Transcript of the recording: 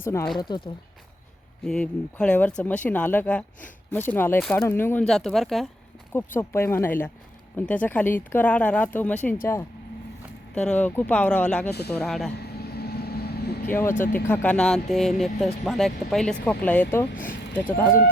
आवरत होतो. हे खळ्यावरचं मशीन आलं का मशीनवाला काढून निघून जातो बरं का. खूप सोपं आहे म्हणायला, पण त्याच्या खाली इतकं राडा राहतो मशीनच्या, तर खूप आवरावा लागत होतो राडा. केव्हाचं ते खकाना आणि ते एक तर मला एक तर पहिलेच खोकला येतो, त्याच्यात अजून.